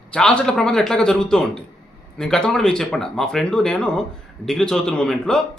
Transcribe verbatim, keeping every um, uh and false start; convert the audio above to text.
చాలా చోట్ల ప్రమాదాలు ఎట్లాగా జరుగుతూ ఉంటాయి. నేను గతంలో కూడా మీకు చెప్పాను, మా ఫ్రెండు నేను డిగ్రీ చదువుతున్న మూమెంట్లో.